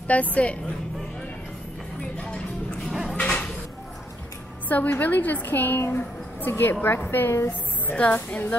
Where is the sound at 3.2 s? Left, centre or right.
Centre.